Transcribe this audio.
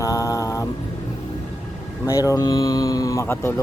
Mayroon makatulong.